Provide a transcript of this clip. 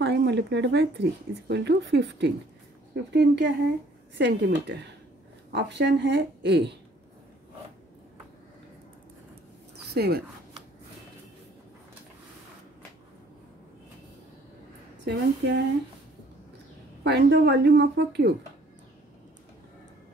5 multiplied by 3 is equal to 15। 15 क्या है? Centimetre. Option है ए। 7 क्या है? Find the volume of a cube.